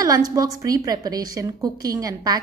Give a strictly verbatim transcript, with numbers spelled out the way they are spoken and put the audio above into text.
Lunch box pre preparation, cooking and pack.